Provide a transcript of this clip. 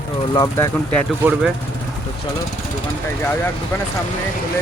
তো লবদা এখন ট্যাটু করবে। তো চলো দোকানটায় যাওয়া যাক, দোকানের সামনে চলে।